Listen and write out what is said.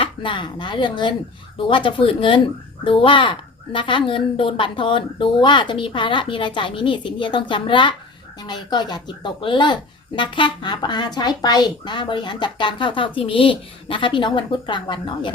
น่ะนะเรื่องเงิน ดูว่าจะฝืดเงิน ดูว่านะคะ เงินโดนบั่นทอน ดูว่าจะมีภาระมีรายจ่ายมีหนี้สินที่จะต้องชำระ ยังไงก็อย่าจิตตกเลิกนะคะหาใช้ไปนะบริหารจัดการเข้าเท่าที่มีนะคะ พี่น้องวันพุธกลางวันเนาะอย่า